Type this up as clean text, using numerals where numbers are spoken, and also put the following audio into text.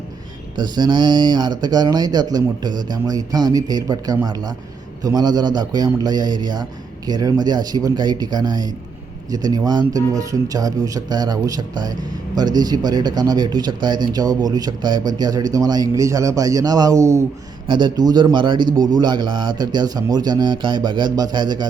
तसं नाही, अर्थकारण आहे त्यातलं मोठं. त्यामुळे इथं आम्ही फेरफटका मारला. तुम्हाला जरा दाखवूया म्हटलं या एरिया. केरळमध्ये अशी पण काही ठिकाणं आहेत जिथं निवांत तुम्ही बसून चहा पिऊ शकताय, राहू शकताय, परदेशी पर्यटकांना भेटू शकताय, त्यांच्यावर बोलू शकताय. पण त्यासाठी तुम्हाला इंग्लिश आलं पाहिजे ना भाऊ. नाहीतर तू जर मराठीत बोलू लागला तर त्या समोरच्यानं काय बघत बसायचं का?